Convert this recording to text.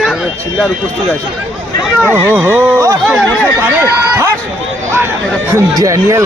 চিল্লার উপস্থিত আছে। ও হো হো, ড্যানিয়েল।